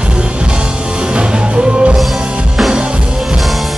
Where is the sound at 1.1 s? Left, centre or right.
Right.